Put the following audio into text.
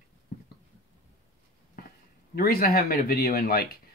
The reason I haven't made a video in like